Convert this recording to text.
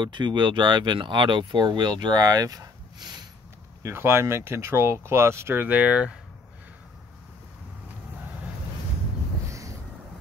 Two-wheel drive and auto four-wheel drive. Your climate control cluster there.